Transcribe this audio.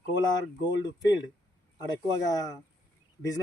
Kolar gold field. అక్కడ ఎక్కువగా business.